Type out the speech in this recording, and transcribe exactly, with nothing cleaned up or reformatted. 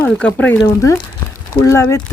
அதுக்கப்புறம் இதை வந்து ஃபுல்லாகவே.